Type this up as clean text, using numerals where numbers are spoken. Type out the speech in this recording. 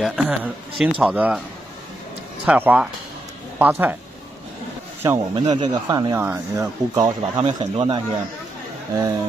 新炒的菜花、花菜，像我们的这个饭量啊也不高是吧？他们很多那些，。